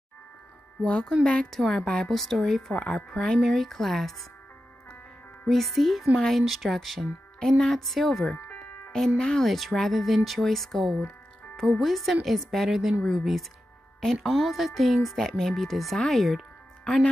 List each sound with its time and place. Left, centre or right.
0.8 s a woman's voice: centre
1.5 s speech: centre
2.7 s speech: centre
5.5 s speech: centre
9.4 s speech: centre
12.6 s speech: centre